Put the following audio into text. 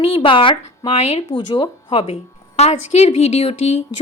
শনিবার মায়ের পুজো হবে। আজকের ভিডিওটি।